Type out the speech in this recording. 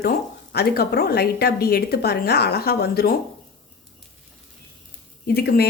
அதுக்கப்புறம் லைட்டாக அப்படி எடுத்து பாருங்கள், அழகாக வந்துடும். இதுக்கு